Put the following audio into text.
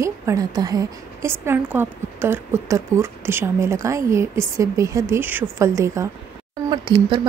बढ़ाता है। इस प्लांट को आप उत्तर, उत्तर पूर्व दिशा में लगाएं, ये इससे बेहद ही शुभ फल देगा। नंबर 3 पर।